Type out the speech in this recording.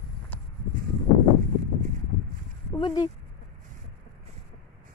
Ugadi.